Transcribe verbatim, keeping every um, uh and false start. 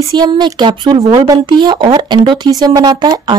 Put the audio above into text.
में capsule wall बनती है और एंडोथीसियम बनाता है।